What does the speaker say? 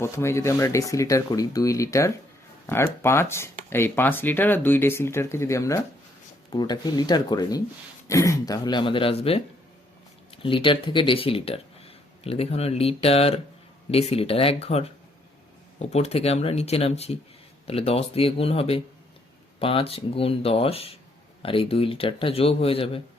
প্রথমে যদি আমরা ডেসিলিটার করি, 2 লিটার আর 5, এই 5 লিটার আর 2 ডেসিলিটারকে যদি আমরা পুরোটাকে লিটার করে নিই, তাহলে আমাদের আসবে লিটার থেকে ডেসিলিটার। তাহলে দেখুন লিটার ডেসিলিটার এক ঘর, ওপর থেকে আমরা নিচে নামছি, তাহলে 10 দিয়ে গুণ হবে, 5 গুণ 10, আর এই 2 লিটারটা যোগ হয়ে যাবে।